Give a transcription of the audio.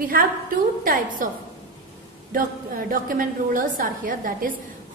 We have two types of document rulers are here, that is